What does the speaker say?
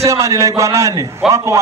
Sema ni Laigwanani wako.